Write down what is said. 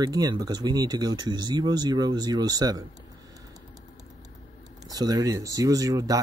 Again, because we need to go to 0007. So there it is, 00.